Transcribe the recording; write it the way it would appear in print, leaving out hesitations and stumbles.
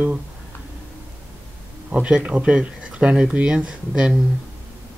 Object, expand appearance, then.